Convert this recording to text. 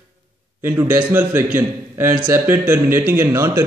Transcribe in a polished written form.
into decimal fraction and separate terminating and non-terminating.